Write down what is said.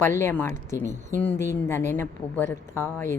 ಪಲ್ಯ ಮಾಡ್ತೀನಿ. ಹಿಂದಿಂದ ನೆನಪು ಬರ್ತಾ ಇದೆ.